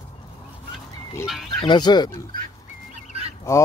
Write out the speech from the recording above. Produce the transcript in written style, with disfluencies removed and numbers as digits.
And that's it.